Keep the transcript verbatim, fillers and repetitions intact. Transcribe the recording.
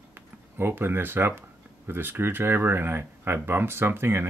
opened this up with a screwdriver and I, I bumped something and